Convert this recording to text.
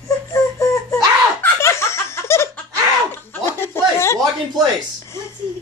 Ow! Ow! Walk in place. Walk in place. What's he?